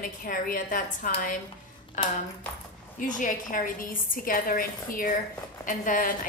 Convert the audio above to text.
To carry at that time. Usually I carry these together in here, and then I